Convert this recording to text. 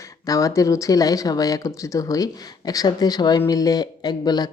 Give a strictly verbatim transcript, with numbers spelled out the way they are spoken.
দাওয়াতের উছিলায় সবাই একত্রিত হই, একসাথে সবাই মিলে একবেলা।